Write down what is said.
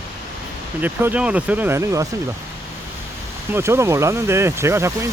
이제 표정으로 드러내는 것 같습니다. 뭐 저도 몰랐는데 제가 자꾸.